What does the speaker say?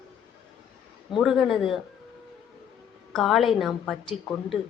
முருகனது காலை நாம் பற்றி கொண்டு.